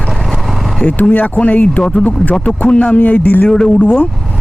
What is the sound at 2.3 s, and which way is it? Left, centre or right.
Speech, centre.